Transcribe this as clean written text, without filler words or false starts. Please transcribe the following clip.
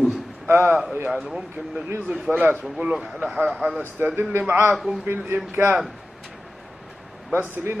يعني ممكن نغيظ الفلاسفة نقول لهم إحنا هنستدل معاكم بالإمكان، بس لنا.